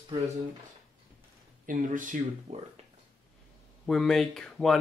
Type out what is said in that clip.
Present in received word. We make one.